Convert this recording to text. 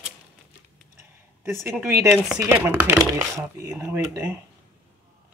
This ingredients here, let me tell you what it's having. Wait there.